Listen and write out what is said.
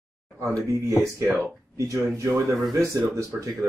On the BVA scale, did you enjoy the revisit of this particular